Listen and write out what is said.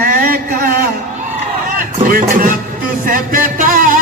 ঐ নাকটো চেপেটা।